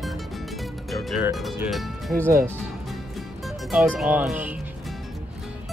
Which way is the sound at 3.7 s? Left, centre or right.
Centre.